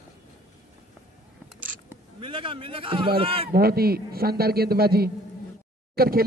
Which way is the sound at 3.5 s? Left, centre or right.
Right.